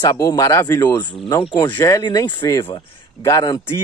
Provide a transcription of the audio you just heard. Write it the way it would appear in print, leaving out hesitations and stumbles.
Sabor maravilhoso, não congele nem ferva. Garantia.